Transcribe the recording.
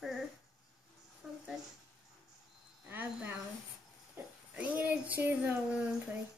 Or something. I balance. I'm gonna choose a one place.